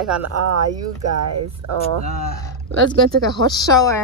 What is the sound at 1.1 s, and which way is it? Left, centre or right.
Speech, right.